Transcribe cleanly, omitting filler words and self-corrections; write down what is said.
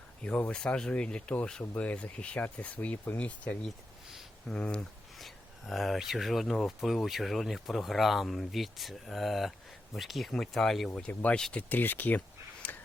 Його висаджують для того, щоб захищати свої помістя від чужородного впливу, чужородних програм, від важких металів. От як бачите, трішки.